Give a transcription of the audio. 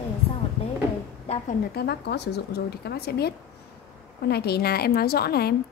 Sao đấy, về đa phần là các bác có sử dụng rồi thì các bác sẽ biết. Con này thì là em nói rõ là em.